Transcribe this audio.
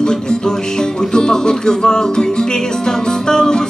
Сегодня дождь, уйду походкой валкой, перестану столовую.